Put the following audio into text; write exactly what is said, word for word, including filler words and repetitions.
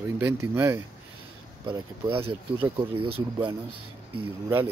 R I N veintinueve, para que puedas hacer tus recorridos urbanos y rurales.